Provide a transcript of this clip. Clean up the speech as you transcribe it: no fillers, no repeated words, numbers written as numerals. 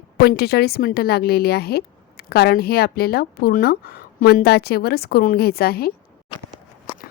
45 मिनटं लागलेली आहे, कारण हे आपल्याला पूर्ण मंद आचेवरच करून घ्यायचं आहे.